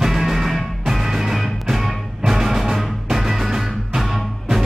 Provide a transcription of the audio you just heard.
(no speech)